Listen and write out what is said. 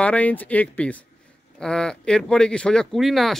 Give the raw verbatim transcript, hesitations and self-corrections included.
बारह इंच एक पीस। এরপরে কি সোজা কুড়ি না?